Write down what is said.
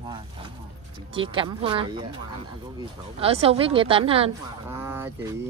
Chị Cẩm Hoa. Ở Xô Viết Nghệ Tĩnh hả anh? Chị.